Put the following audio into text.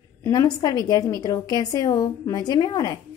नमस्कार विद्यार्थी मित्रों, कैसे हो? मजे में हो ना?